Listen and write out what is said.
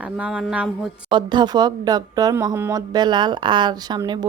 আর মামার নাম হচ্ছে অধ্যাপক ডক্টর মোহাম্মদ বেলাল। আর সামনে।